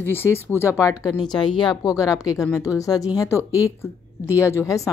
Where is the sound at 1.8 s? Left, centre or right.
Left.